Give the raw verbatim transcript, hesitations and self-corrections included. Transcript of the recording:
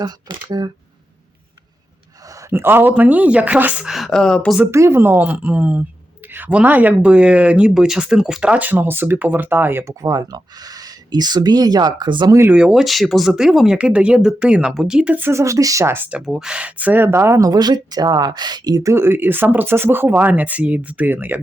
Таке. А от на ній якраз е, позитивно м, вона якби ніби частинку втраченого собі повертає буквально. І собі як замилює очі позитивом, який дає дитина. Бо діти — це завжди щастя, бо це, да, нове життя, і ти, і сам процес виховання цієї дитини. Як.